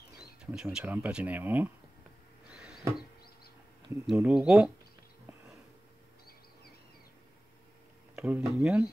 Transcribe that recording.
잠시만, 잘 안 빠지네요. 누르고 돌리면.